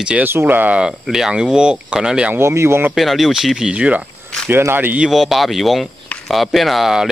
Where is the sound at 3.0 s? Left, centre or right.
Centre.